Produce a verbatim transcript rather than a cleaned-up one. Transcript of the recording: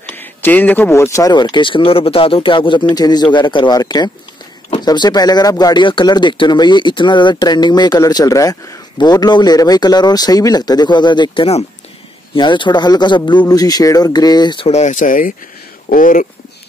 Change देखो बहुत सारे वर्क है इसके अंदर, बता दो क्या कुछ अपने चेंजेस वगैरह करवा रखे हैं। सबसे पहले अगर आप गाड़ी का कलर देखते हो ना भाई, ये इतना ज़्यादा ट्रेंडिंग में ये कलर चल रहा है, बहुत लोग ले रहे हैं भाई कलर, और सही भी लगता है। देखो अगर देखते हैं ना, यहाँ से थोड़ा हल्का सा ब्लू ब्लू सी शेड और ग्रे थोड़ा ऐसा है, और।